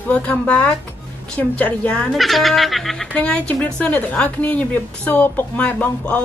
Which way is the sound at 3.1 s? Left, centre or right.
Centre.